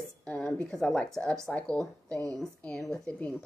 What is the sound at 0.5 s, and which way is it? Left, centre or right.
A woman's voice, centre.